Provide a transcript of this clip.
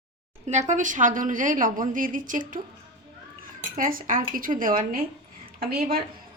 দেখো আমি স্বাদ অনুযায়ী লবণ দিয়ে দিচ্ছি একটু, ব্যাস আর কিছু দেওয়ার নেই। আমি এবার